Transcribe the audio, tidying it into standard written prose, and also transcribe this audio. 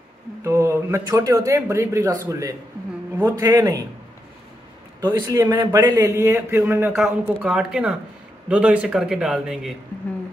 तो मैं छोटे होते हैं बारीक बारीक रसगुल्ले, वो थे नहीं, तो इसलिए मैंने बड़े ले लिए। फिर उन्होंने कहा उनको काट के ना दो दो हिस्से करके डाल देंगे।